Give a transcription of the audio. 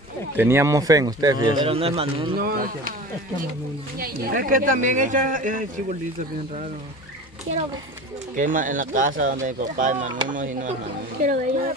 Teníamos fe en usted, fíjese. Pero no es Manuno. No. Es que también ella es chibolito bien raro. Quiero ver. Que en la casa donde mi papá es Manuno y no es Manuno. Quiero ver yo.